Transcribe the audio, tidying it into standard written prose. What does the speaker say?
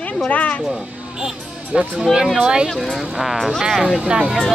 Không biết nói. À.